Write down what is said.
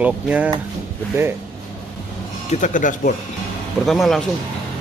Clocknya gede. Kita ke dashboard. Pertama langsung.